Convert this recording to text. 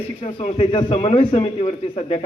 शिक्षण संस्थेच्या समन्वय समितीवरती सध्या.